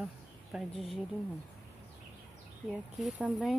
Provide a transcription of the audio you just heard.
Pé de girimum. E aqui também.